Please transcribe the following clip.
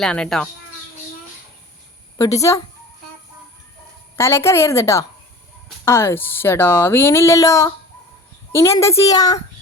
കേട്ടോ. പൊട്ടിച്ചോ, തലക്കറിയരുത് കേട്ടോ. അശ്ശടോ, വീണില്ലല്ലോ. ഇനി എന്താ ചെയ്യാ?